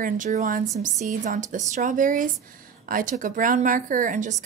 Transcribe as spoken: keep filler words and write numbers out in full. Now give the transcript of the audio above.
And drew on some seeds onto the strawberries. I took a brown marker and just